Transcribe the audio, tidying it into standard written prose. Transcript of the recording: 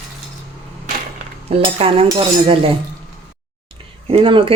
നല്ല കനം കുറഞ്ഞതല്ലേ. ഇനി നമുക്ക്